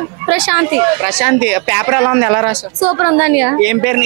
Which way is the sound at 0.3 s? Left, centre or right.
Centre.